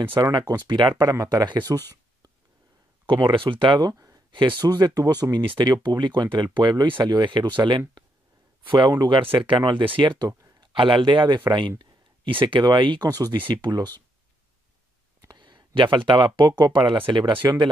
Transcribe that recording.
Comenzaron a conspirar para matar a Jesús. Como resultado, Jesús detuvo su ministerio público entre el pueblo y salió de Jerusalén. Fue a un lugar cercano al desierto, a la aldea de Efraín, y se quedó ahí con sus discípulos. Ya faltaba poco para la celebración de la